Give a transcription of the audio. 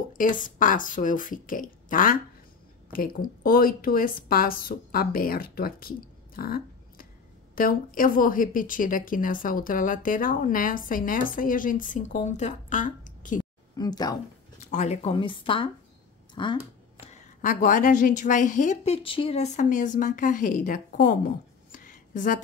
Espaço eu fiquei, tá? Fiquei com 8 espaço aberto aqui, tá? Então, eu vou repetir aqui nessa outra lateral, nessa e nessa, e a gente se encontra aqui. Então, olha como está, tá? Agora, a gente vai repetir essa mesma carreira. Como?